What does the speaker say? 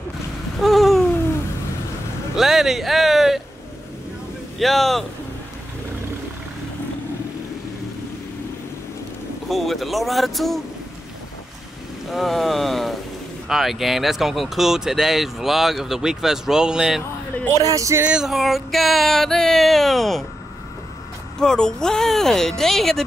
Ooh. Lenny, hey. Yo. Ooh, with the lowrider too? All right, gang, that's going to conclude today's vlog of the Wekfest Rolling. Oh, that shit is hard. God damn. Bro, the what? They ain't got the